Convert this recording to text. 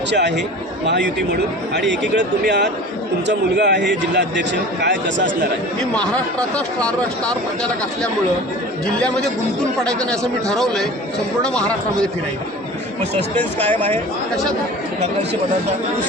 आहे महायुती म्हणून आणि एकीकडे तुम्ही आहात, तुमचा मुलगा आहे जिल्हाध्यक्ष, काय कसं असणार आहे? मी महाराष्ट्राचा स्टार स्टार प्रचारक असल्यामुळं जिल्ह्यामध्ये गुंतून पडायचं नाही असं मी ठरवलंय. संपूर्ण महाराष्ट्रामध्ये फिरायचं. मग सस्पेन्स कायम आहे? कशाचा? नगराध्यक्ष पदाचा.